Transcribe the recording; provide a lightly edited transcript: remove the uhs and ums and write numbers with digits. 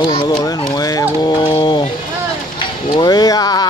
1-2 de nuevo. ¡Uea!